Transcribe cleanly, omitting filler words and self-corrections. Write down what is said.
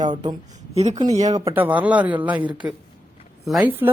ஆகட்டும், இதுக்குன்னு ஏகப்பட்ட வரலாறுகள்லாம் இருக்குது. லைஃப்பில்.